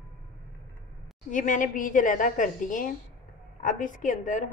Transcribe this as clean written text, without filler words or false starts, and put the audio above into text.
ये मैंने बीज अलहदा कर दिए हैं। अब इसके अंदर।